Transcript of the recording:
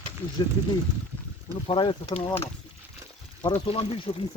Ücretli değil. Bunu parayla satın alamazsın. Parası olan birçok insan.